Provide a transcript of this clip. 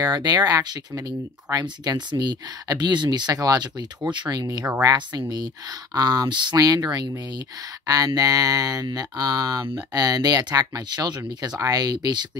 They are actually committing crimes against me, abusing me psychologically, torturing me, harassing me, slandering me, and then and they attacked my children because I basically